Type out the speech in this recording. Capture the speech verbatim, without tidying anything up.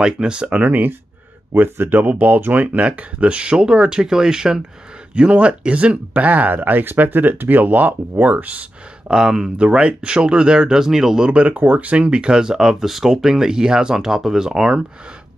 Likeness underneath with the double ball joint neck. The shoulder articulation, you know what, isn't bad. I expected it to be a lot worse. Um, the right shoulder there does need a little bit of coaxing because of the sculpting that he has on top of his arm.